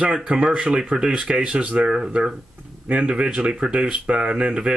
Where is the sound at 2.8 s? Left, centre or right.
Right.